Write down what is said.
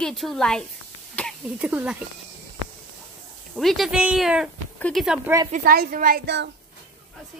Get two likes. Get two likes. We just in here cooking some breakfast. I right though.